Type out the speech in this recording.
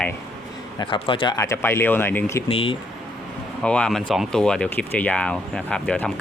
นะครับ ก็จะอาจจะไปเร็วหน่อยหนึ่งคลิปนี้ เพราะว่ามัน 2 ตัวเดี๋ยวคลิปจะยาวนะครับ เดี๋ยวทำ